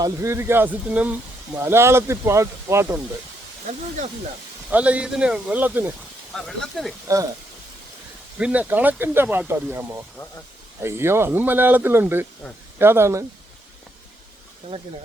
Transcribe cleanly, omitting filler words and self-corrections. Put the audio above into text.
Sulphuric ആസിഡിനും മലയാളത്തിൽ പാട്ടുണ്ട്. അല്ല, ഇതിന് വെള്ളത്തിന്. വെള്ളത്തിന്. ആ. പിന്നെ കണക്കിന്റെ പാട്ടറിയാമോ? അയ്യോ, അതും മലയാളത്തിലുണ്ട്. ഏതാണ്? കണക്കിന്.